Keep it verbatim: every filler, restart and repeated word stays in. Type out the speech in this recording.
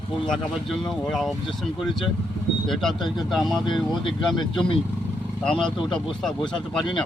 Pole লাগাবার জন্য ওরা অবজেকশন করেছে। এটা থেকে তো আমাদের ওদের গ্রামের জমি, তা আমরা তো ওটা বসা বসাতে পারি না।